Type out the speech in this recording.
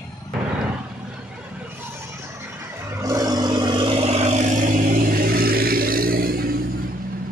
(no speech)